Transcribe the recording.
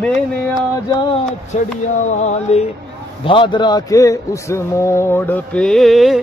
लेने आजा छड़िया वाले भादरा के उस मोड़ पे।